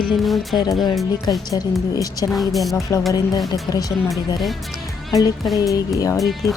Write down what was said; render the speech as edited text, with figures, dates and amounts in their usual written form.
ಇಲ್ಲಿ ನೋಡ್ತಾ ಇರೋದು ಹಳ್ಳಿ ಕಲ್ಚರ್ ಇಂದು ಎಷ್ಟು ಚೆನ್ನಾಗಿದೆ ಅಲ್ವಾ? ಫ್ಲವರ್ ಇಂದ ಡೆಕೋರೇಷನ್ ಮಾಡಿದ್ದಾರೆ. ಹಳ್ಳಿ ಕಡೆ ಹೇಗೆ ಯಾವ ರೀತಿ.